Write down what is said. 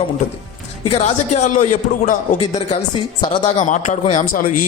ఉంటుంది. ఇక రాజకీయాల్లో ఎప్పుడు కూడా ఒక ఇద్దరు కలిసి సరదాగా మాట్లాడుకునే అంశాలు ఈ